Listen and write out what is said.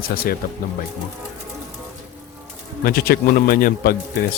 Sa setup ng bike mo. Mache-check mo naman yan pag tinest.